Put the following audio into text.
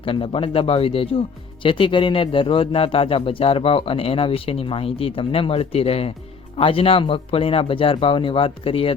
આઇકનને પણ દબાવી દેજો, જેથી કરીને દરરોજના તાજા બજાર ભાવ અને એના વિશેની માહિતી તમને મળતી રહે. આજના મગફળીના બજાર ભાવની વાત કરીએ.